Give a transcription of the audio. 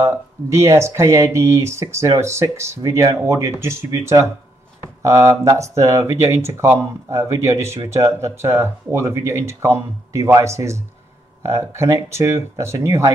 DSKAD 606 video and audio distributor. That's the video intercom video distributor that all the video intercom devices connect to. That's a new high